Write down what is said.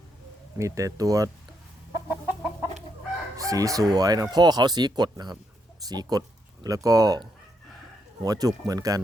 มีแต่ตัว สีสวยนะพ่อเขาสีกดนะครับ สีกดแล้วก็ หัวจุกเหมือนกัน